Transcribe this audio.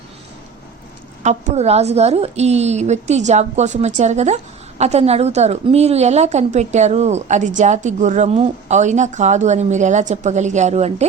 అప్పుడు రాజుగారు ఈ వ్యక్తి జాబ్ కోసం వచ్చారు కదా, అతన్ని అడుగుతారు, మీరు ఎలా కనిపెట్టారు అది జాతి గుర్రము అయినా కాదు అని మీరు ఎలా చెప్పగలిగారు అంటే.